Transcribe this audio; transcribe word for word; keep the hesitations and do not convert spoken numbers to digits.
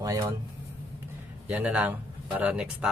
Ngayon, yan na lang para next.